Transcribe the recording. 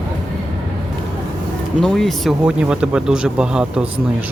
Ну і сьогодні в АТБ дуже багато знижок.